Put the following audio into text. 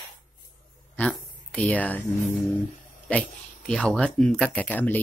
Đó, thì đây thì hầu hết tất cả các ampli.